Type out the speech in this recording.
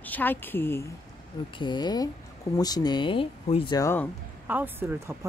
샤키 이렇게 고무신에 보이죠? 하우스를 덮어.